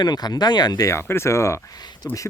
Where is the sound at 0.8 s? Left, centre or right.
Left.